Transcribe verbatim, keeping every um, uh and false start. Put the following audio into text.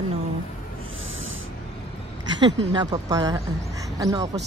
Ano, napapa, ano ako.